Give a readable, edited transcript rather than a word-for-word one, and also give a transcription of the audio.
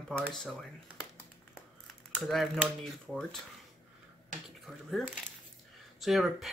Polysilane because I have no need for it. I keep the card over here. So you have a